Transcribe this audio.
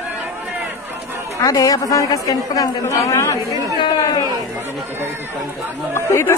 Ada ya, apa sana kasih pegang dan tangan. Itu.